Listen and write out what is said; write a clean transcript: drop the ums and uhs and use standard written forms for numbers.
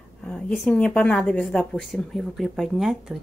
Если мне понадобится, допустим, его приподнять, то